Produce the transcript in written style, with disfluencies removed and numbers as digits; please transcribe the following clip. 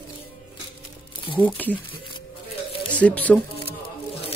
Hulk, Simpson.